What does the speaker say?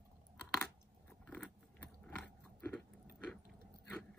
(no speech)